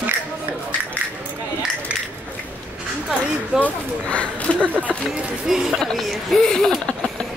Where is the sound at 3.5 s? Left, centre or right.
Left.